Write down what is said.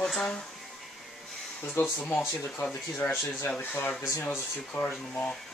What time? Let's go to the mall, see if the keys are actually inside the car, because you know there's a few cars in the mall.